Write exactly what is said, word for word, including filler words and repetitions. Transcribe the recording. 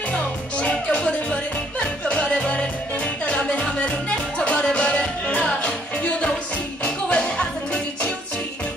Shake your booty booty, move your body body. たらめはめるねとバレバレ。あ、湯通し、声で朝くじちうち。